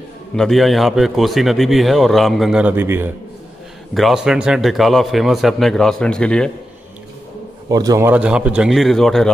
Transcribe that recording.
नदियाँ यहाँ पे कोसी नदी भी है और रामगंगा नदी भी है। ग्रासलैंड्स हैं, ढिकाला फेमस है अपने ग्रासलैंड्स के लिए। और जो हमारा जहाँ पे जंगली रिजॉर्ट है।